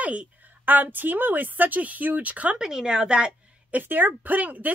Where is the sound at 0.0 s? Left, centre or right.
Right.